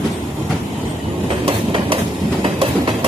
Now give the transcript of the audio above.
(no speech)